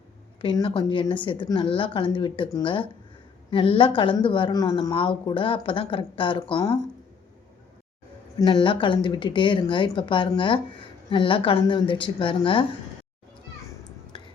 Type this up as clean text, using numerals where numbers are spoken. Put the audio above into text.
இப்போ இன்னும் கொஞ்சம் எண்ணெய் சேர்த்துட்டு நல்லா கலந்து விட்டுக்குங்க. நல்லா கலந்து வரணும் அந்த மாவு கூட, அப்போ தான் கரெக்டாக இருக்கும். நல்லா கலந்து விட்டுட்டே இருங்க. இப்போ பாருங்கள், நல்லா கலந்து வந்துடுச்சு பாருங்கள்.